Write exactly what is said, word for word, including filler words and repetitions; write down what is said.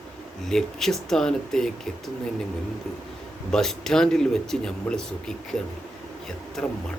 ലക്ഷ്യസ്ഥാനത്തേക്ക് എത്തുന്നതിന് മുൻപ് ബസ് സ്റ്റാൻഡിൽ വെച്ച് നമ്മൾ സുഖിക്കുകയാണ്. എത്ര.